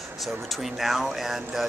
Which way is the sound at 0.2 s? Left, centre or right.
Centre.